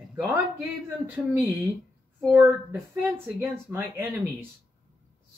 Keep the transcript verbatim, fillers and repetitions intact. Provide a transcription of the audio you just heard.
And God gave them to me for defense against my enemies.